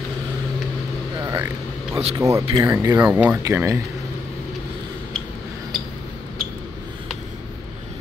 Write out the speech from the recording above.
Alright, let's go up here and get our walk in, eh?